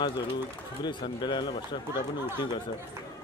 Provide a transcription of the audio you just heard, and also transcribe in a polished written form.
समाजहरू थुप्रै छन्, बेला बेला भ्रष्टाचार कुरा पनि उठ्ने गर्छ।